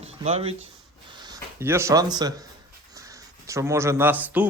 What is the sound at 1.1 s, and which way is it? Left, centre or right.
Speech, centre.